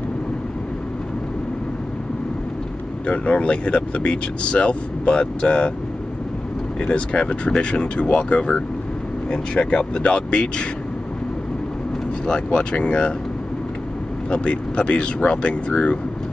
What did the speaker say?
Don't normally hit up the beach itself, but it is kind of a tradition to walk over and check out the dog beach. If you like watching puppies romping through